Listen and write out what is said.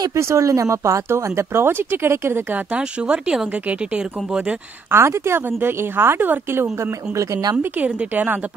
எபிசோட்ல நம்ம பார்த்தோம், அந்த ப்ராஜெக்ட் கிடைக்கிறதுக்காக தான் ஷுவர்ட்டி அவங்க கேட்டுட்டே இருக்கும்போது ஆதித்யா வந்து என் ஹார்ட் ஒர்க்கில் உங்களுக்கு நம்பிக்கை இருந்துட்டேன்னா அந்த